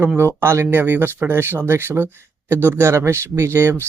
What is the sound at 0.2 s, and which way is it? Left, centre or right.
Speech, right.